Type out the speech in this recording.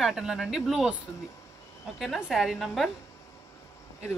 ప్యాటర్న్లోనండి blue వస్తుంది. ఓకేనా? Sari number ఇది.